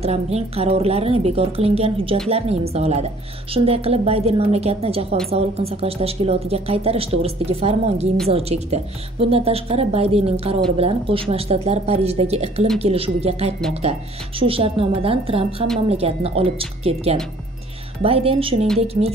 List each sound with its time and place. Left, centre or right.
0.0 s a woman's voice: right